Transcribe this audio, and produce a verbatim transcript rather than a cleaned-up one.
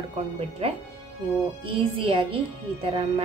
ಮಾಡ್ಕೊಂಡ್ಬಿಟ್ರೆ ನೀವು ಈಸಿಯಾಗಿ ಈ ಥರ.